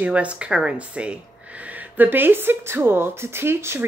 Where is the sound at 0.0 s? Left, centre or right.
Right.